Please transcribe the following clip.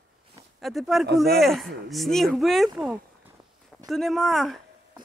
А тепер, коли сніг випав, то нема.